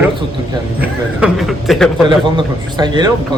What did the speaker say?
Tuttun kendini. Telefonla konuşuyor. Sen geliyor musun?